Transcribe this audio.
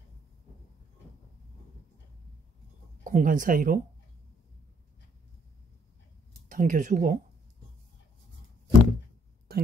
공간 사이로 당겨주고.